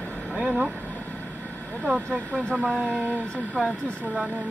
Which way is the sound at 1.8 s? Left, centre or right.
Right.